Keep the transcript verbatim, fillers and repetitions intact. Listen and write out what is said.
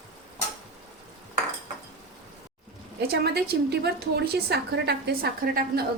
याच्यामध्ये चिमटीभर थोडीशी साखर टाकते. साखर टाकणं.